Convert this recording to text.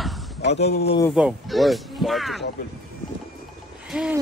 Attends, attends, attends, attends. Ouais, je te rappelle.